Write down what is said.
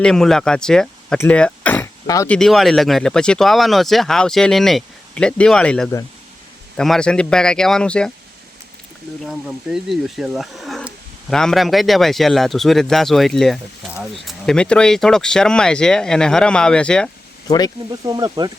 મુલાકાત છે એટલે આવતી દિવાળી લગ્ન, એટલે પછી તો આવવાનો છે, હાવ છેલ્લી નહીં, એટલે દિવાળી લગ્ન. તમારે સંદીપભાઈ કાંઈ કહેવાનું છે? રામ રામ કહી દેજો છેલ્લા. રામ રામ કહી દે ભાઈ છેલ્લા, તું સુરત જાશો એટલે. મિત્રો, એ થોડોક શરમાય છે, એને હરમ આવે છે થોડીક. બસ હમણાં ભટ.